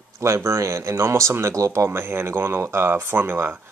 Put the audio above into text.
Librarian and normal summon the Glope out my hand and go on the Formula.